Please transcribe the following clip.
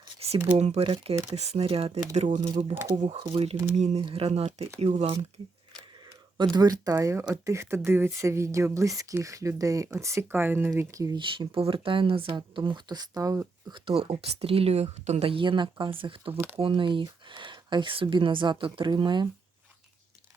Всі бомби, ракети, снаряди, дрони, вибухову хвилю, міни, гранати і уламки. Одвертаю от тих, хто дивиться відео, близьких людей, отсікаю на віки вічні, повертаю назад тому, хто став, хто обстрілює, хто дає накази, хто виконує їх, хай їх собі назад отримає.